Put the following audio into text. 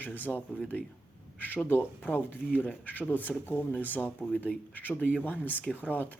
Заповідей, щодо правд віри, щодо церковних заповідей, щодо євангельських рад.